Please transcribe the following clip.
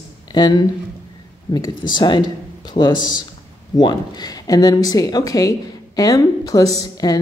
N, let me go to the side, plus 1. And then we say, okay, m plus n.